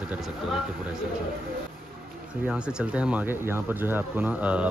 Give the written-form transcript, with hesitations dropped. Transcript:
कर सकते हो, देखिए पूरा इस तरह से। फिर यहाँ से चलते हैं हम आगे। यहाँ पर जो है आपको ना।